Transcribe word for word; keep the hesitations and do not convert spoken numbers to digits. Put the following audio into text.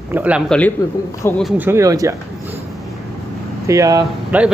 Làm clip cũng không có sung sướng gì đâu anh chị ạ. Thì đấy.